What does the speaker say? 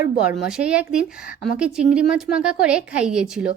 বরমশাই একদিন আমাকে চিংড়ি মাছ মাখা করে খাইয়েছিল।